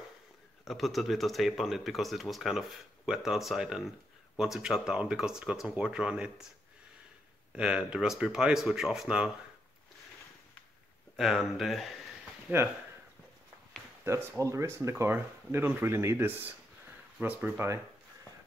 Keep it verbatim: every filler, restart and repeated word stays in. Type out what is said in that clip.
I put a bit of tape on it because it was kind of wet outside, and once it shut down because it got some water on it, uh, the Raspberry Pi is switched off now. And uh, yeah, that's all there is in the car. And you don't really need this Raspberry Pi.